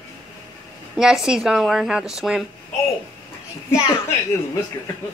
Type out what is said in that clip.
Next, he's going to learn how to swim. Oh! Yeah. There's a whisker.